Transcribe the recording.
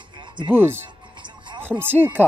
ال buzz 50 K.